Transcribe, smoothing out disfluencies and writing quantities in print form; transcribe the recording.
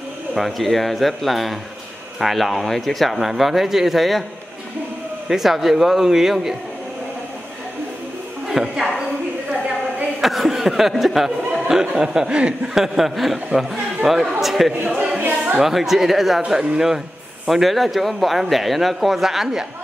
Vâng, chị rất là hài lòng với chiếc sạp này. Vâng, thế chị thấy chiếc sạp chị có ưng ý không chị? Chả ưng thì bây giờ đem vào đây. Vâng, chị đã ra tận nơi. Vâng, đấy là chỗ bọn em để cho nó co giãn chị ạ.